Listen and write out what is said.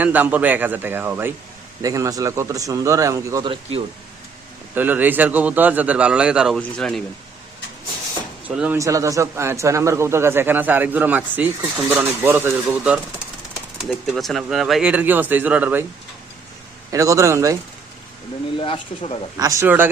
দাম পড়বে 1000 টাকা। হ্যাঁ ভাই, দেখেন মাশাআল্লাহ কতটা সুন্দর এমনকি কতটা কিউট। এটা হলো রেসার কবুতর, যাদের ভালো লাগে তারা অবশ্যই ইনশাআল্লাহ নেবেন। চলে যাবো ইনশাআল্লাহ দর্শক 6 নম্বর কবুতর কাছে। এখানে আছে আরেক জোড়া মাক্সি, খুব সুন্দর অনেক বড় সাইজের কবুতর দেখতে পাচ্ছেন আপনারা। ভাই এটার কি অবস্থা এই জোড়াটার ভাই? এটা কত রাখবেন ভাই? এটা নিলে 800 টাকা। 800 টাকা।